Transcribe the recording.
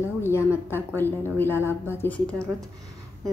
እያመጣ ቆለለው ይላል አባቴ ሲተርት።